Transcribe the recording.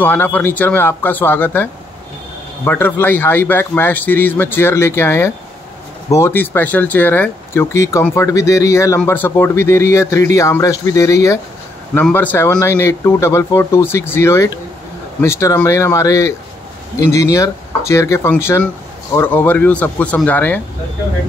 सुहाना furniture में आपका स्वागत है। Butterfly high back mesh series में चेयर लेके आए हैं। बहुत ही स्पेशल चेयर है क्योंकि कंफर्ट भी दे रही है, लंबर सपोर्ट भी दे रही है, 3D armrest भी दे रही है। Number 7982442608। Mister Amren हमारे इंजीनियर चेयर के फंक्शन और ओवरव्यू सब कुछ समझा रहे हैं।